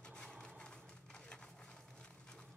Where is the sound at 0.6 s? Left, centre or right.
Centre.